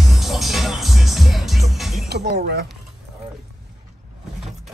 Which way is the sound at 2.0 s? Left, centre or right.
Right.